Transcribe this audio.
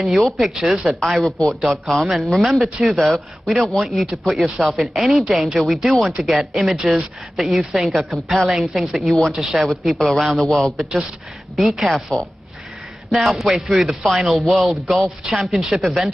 Your pictures at ireport.com. And remember, too, though, we don't want you to put yourself in any danger. We do want to get images that you think are compelling, things that you want to share with people around the world, but just be careful. Now, halfway through the final World Golf Championship event.